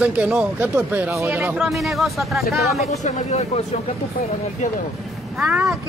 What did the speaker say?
Dicen que no. ¿Qué tú esperas hoy? Si él entró a mi negocio a atracarme. Se te va a conocer medida de coerción. ¿Qué tú esperas en el día de hoy? Ah,